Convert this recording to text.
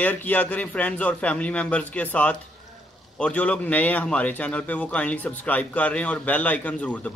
Share किया करें friends और फैमिली मेम्बर्स के साथ। और जो लोग नए हैं हमारे चैनल पे वो काइंडली सब्सक्राइब कर रहे हैं और बेल आइकन ज़रूर दबाएं।